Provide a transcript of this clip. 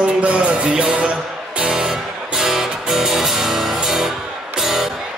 Da viola.